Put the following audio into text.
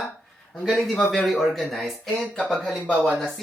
Ang galing, di ba? Very organized. And kapag halimbawa na